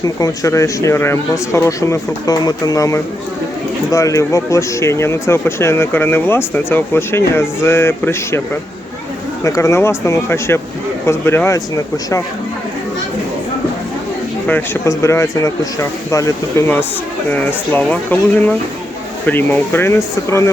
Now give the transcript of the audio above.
Смаком черешні, Рембо з хорошими фруктовими тонами. Далі воплощення. Ну, це воплощення не кореневласне, це воплощення з прищепи. На кореневласному хай ще позберігається на кущах. Хай ще позберігається на кущах. Далі тут у нас Слава Калугіна, Пріма України з цитронним.